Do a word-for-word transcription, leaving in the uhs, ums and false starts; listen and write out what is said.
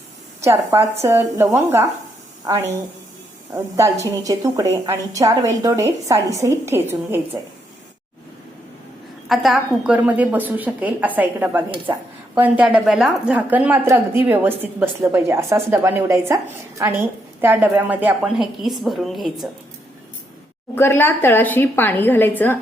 चार पाच लवंगा आणि दालचिनीचे तुकडे आणि चार वेलदोडे सालीसहित ठेचून घ्यायचे. आता कुकरमध्ये बसू शकेल असा एक डबा घ्यायचा, पण त्या डब्याला झाकण मात्र अगदी व्यवस्थित बसलं पाहिजे असाच डबा निवडायचा आणि त्या डब्यामध्ये आपण हे किस भरून घ्यायचं. कुकरला तळाशी पाणी घालायचं.